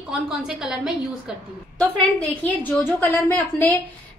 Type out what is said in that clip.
कौन कौन से कलर मैं यूज करती हूँ। तो फ्रेंड देखिए, जो जो कलर मैं अपने